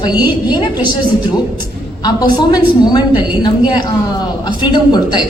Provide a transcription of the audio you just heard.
ಏನೇ ಪ್ರೆಷರ್ಸ್ ಇದ್ರು ಆ ಪರ್ಫಾರ್ಮೆನ್ಸ್ ಮೂಮೆಂಟ್ ಅಲ್ಲಿ ನಮಗೆ ಆ ಫ್ರೀಡಮ್ ಕೊಡ್ತಾ ಇದ್ರು.